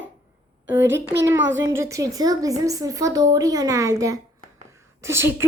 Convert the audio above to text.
Öğretmenim, az önce Tırtıl bizim sınıfa doğru yöneldi. Teşekkür.